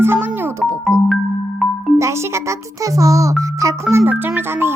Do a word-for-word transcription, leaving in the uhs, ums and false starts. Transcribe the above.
사막여우도 보고. 날씨가 따뜻해서 달콤한 낮잠을 자네요.